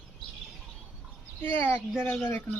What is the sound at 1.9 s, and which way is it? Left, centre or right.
Speech, centre.